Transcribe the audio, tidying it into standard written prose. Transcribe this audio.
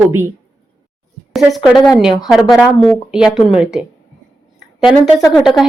कोबी तसेच कडधान्य, हरभरा, मूग यातून मिळते. त्यानंतरचा घटक आहे.